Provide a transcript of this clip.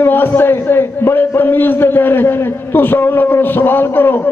واسطے بڑے تمیز دے دائرے چ تساں انہاں کولوں سوال کرو۔